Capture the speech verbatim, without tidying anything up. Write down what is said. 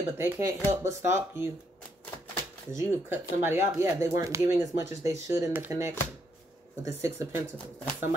But they can't help but stalk you. Because you have cut somebody off. Yeah, they weren't giving as much as they should in the connection with the Six of Pentacles. That's somebody.